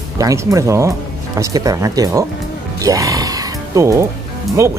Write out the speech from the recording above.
양이 충분해서 맛있겠다 안 할게요. 이야, 또 먹어보겠습니다.